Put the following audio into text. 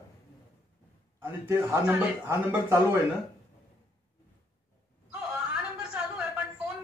आणि ते हा नंबर चालू आहे ना? हो, हा नंबर चालू आहे, पण फोन.